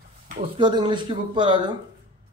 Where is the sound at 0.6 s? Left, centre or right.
Centre.